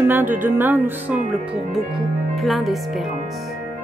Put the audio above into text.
Chemin de demain nous semble pour beaucoup plein d'espérance.